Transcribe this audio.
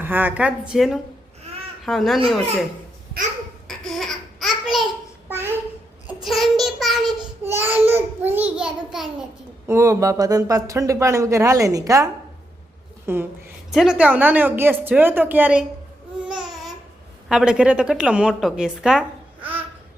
હા, કા જેનું? હા, નાની છે. આપણે ઠંડી પાણી લેવાનું જ ભૂલી ગયા દુકાનેથી. ઓ બાપા, તને પાછું ઠંડી પાણી વગર હાલે નહીં કા? જેનો ત્યાં નાનો એવો ગેસ જોયો તો ક્યારે? ના. આપણે ઘરે તો કેટલો મોટો ગેસ કા? હા.